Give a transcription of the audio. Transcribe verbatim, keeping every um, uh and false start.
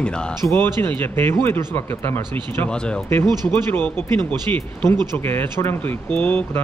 주거지는 이제 배후에 둘 수밖에 없다는 말씀이시죠? 네, 맞아요. 배후 주거지로 꼽히는 곳이 동구 쪽에 초량도 있고 그 다음.